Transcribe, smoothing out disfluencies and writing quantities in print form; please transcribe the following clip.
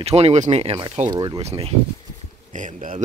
20 with me and my Polaroid with me. And